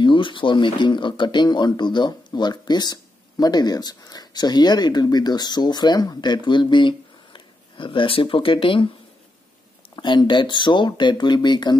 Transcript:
Used for making a cutting onto the workpiece materials. So here it will be the saw frame that will be reciprocating, and that saw that will be